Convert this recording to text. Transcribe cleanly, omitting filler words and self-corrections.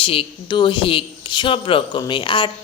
দৈহিক সব রকমে। আর।